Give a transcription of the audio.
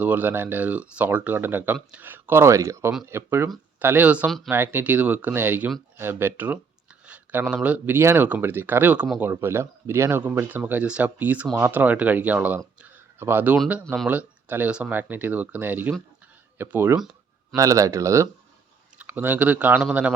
അതുപോലെ തന്നെ അതിന്റെ ഒരു സോൾട്ട് കണ്ടൻറ്റൊക്കെ കുറവായിരിക്കും. അപ്പം എപ്പോഴും തലേ ദിവസം മാരിനേറ്റ് ചെയ്ത് വെക്കുന്നതായിരിക്കും ബെറ്റർ. കാരണം നമ്മൾ ബിരിയാണി വെക്കുമ്പോഴത്തേക്ക്, കറി വെക്കുമ്പോൾ കുഴപ്പമില്ല, ബിരിയാണി വെക്കുമ്പോഴത്തേക്ക് നമുക്ക് ജസ്റ്റ് ആ പീസ് മാത്രമായിട്ട് കഴിക്കാനുള്ളതാണ്. അപ്പോൾ അതുകൊണ്ട് നമ്മൾ തലേ ദിവസം മാരിനേറ്റ് ചെയ്ത് വെക്കുന്നതായിരിക്കും എപ്പോഴും നല്ലതായിട്ടുള്ളത്. അപ്പോൾ നിങ്ങൾക്കിത് കാണുമ്പോൾ തന്നെ.